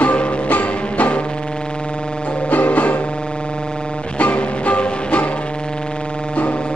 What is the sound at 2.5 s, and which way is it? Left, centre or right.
Music, left.